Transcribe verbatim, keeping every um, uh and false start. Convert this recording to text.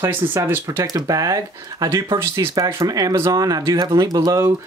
Placed inside this protective bag. I do purchase these bags from Amazon. I do have a link below.